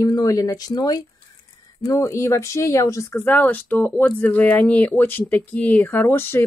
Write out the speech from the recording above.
Дневной или ночной. Ну и вообще я уже сказала, что отзывы, они очень такие хорошие.